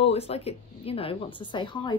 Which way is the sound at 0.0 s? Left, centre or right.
Left.